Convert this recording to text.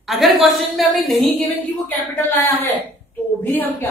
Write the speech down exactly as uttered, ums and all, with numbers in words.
अगर क्वेश्चन में हमें नहीं गिवन कि वो कैपिटल लाया है तो भी हम क्या।